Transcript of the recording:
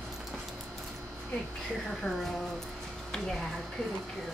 Good girl. Yeah, good girl.